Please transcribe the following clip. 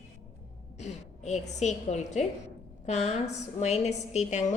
X equal to cos minus டீட்டாங்கும்.